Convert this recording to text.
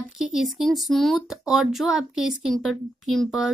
आपकी skin smooth और जो आपके स्किन पर पिंपल।